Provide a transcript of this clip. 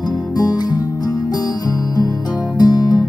(no speech)